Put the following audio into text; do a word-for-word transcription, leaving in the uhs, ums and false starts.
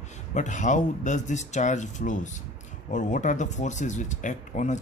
But how does this charge flows, or what are the forces which act on a